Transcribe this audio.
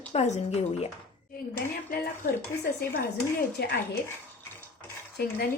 भाजून घेऊया. शेंगदाणे आपल्याला खरपूस असे भाजून घ्यायचे आहेत. शेंगदाणे.